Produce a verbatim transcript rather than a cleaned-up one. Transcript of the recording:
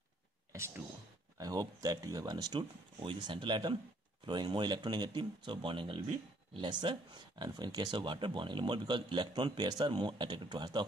H two O. I hope that you have understood. O is the central atom, fluorine more electronegative, so bond angle will be lesser, and in case of water bond angle more because electron pairs are more attracted towards the